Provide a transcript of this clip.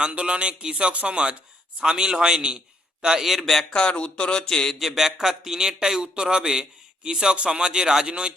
আন্দোলনে কৃষক সমাজ সামিল হয়নি। তা এর ব্যাখ্যার উত্তর হচ্ছে যে ব্যাখ্যা তিনেরটাই উত্তর হবে, কৃষক সমাজে রাজনৈতিক।